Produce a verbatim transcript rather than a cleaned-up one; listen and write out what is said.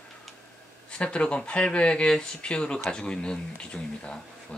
스냅드래곤 팔백의 씨피유를 가지고 있는 기종입니다.